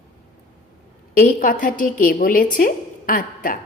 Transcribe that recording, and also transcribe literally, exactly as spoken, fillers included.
এই কথাটি কে বলেছে? আত্মা।